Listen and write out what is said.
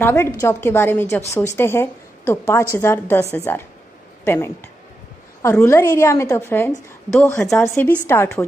Private job के बारे में जब सोचते हैं तो 5,000 10,000 पेमेंट, और रूरल एरिया में तो फ्रेंड्स 2,000 से भी स्टार्ट हो।